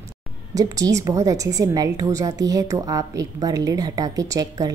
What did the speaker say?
जब चीज़ बहुत अच्छे से मेल्ट हो जाती है तो आप एक बार लिड हटा के चेक कर।